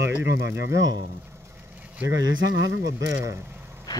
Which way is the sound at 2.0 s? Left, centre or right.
Right.